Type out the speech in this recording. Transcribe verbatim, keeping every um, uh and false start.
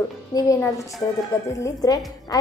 ನೀವೇನಾದರೂ ಚಿತ್ರದುರ್ಗದಲ್ಲಿದ್ದರೆ.